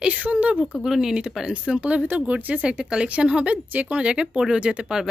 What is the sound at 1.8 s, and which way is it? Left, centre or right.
A woman's voice, right.